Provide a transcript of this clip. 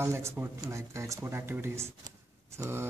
All export, like export activities. So.